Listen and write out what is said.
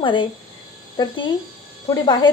मध्ये, तर ती थोडी बाहेर.